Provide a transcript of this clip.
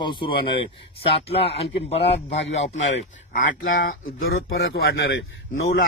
पाऊस सुरू होणार आहे. 7ला आणखीन बराच भाग व्यापणार आहे. 8ला दररोज परत वाढणार आहे. 9ला.